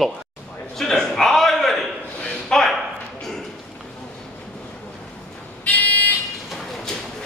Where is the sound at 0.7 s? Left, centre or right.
Centre.